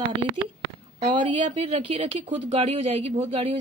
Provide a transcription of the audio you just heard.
ली थी। और ये फिर रखी रखी खुद गाढ़ी हो जाएगी, बहुत गाढ़ी हो।